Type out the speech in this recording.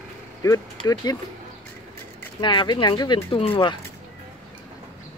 ดูด ดูดกิน หน้าเป็นหยังคือเป็นตุ่มวะ